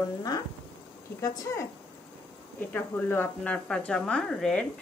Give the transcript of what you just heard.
না, ঠিক আছে? এটা হলো আপনার পাজামা রেড।